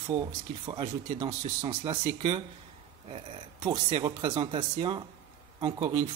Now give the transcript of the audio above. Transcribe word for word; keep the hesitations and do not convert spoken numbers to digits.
Faut, ce qu'il faut ajouter dans ce sens-là, c'est que euh, pour ces représentations, encore une